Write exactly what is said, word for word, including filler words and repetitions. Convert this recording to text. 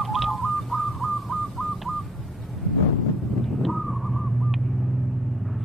(no speech)